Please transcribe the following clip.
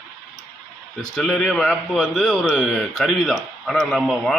இந்த ஸ்டெல்லேரியம் ஆப் வந்து ஒரு கருவி தான். ஆனால் நம்ம